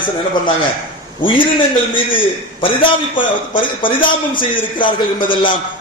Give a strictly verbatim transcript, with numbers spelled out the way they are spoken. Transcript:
என்ன பண்ணாங்க, உயிரினங்கள் மீது பரிதாபி பரிதாபம் செய்திருக்கிறார்கள் என்பதெல்லாம்.